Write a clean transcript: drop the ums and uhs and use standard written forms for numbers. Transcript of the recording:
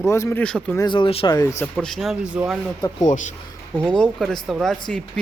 Розмірі шатуни залишаються, поршня візуально також. Головка реставрації.